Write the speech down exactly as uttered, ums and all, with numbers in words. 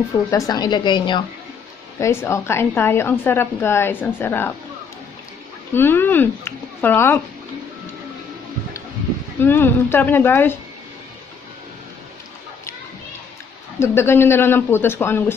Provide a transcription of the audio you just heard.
Prutas ang ilagay nyo. Guys, oh, kain tayo. Ang sarap, guys. Ang sarap. Mmm! Sarap. Mmm, ang sarap niya, guys. Dagdagan nyo na lang ng prutas kung anong gusto.